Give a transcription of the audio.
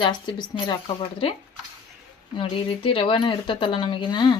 ಜಾಸ್ತಿ ಬಿಸಿನೀರು ಹಾಕೋಬಾರ್ದ್ರಿ. ನೋಡಿ, ಈ ರೀತಿ ರವಾನ ಇರ್ತತಲ್ಲ ನಮಗಿನ.